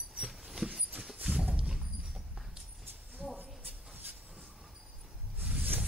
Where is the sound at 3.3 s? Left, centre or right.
Right.